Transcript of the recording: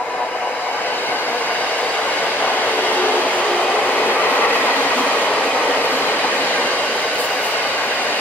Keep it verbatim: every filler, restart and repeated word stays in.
(no speech)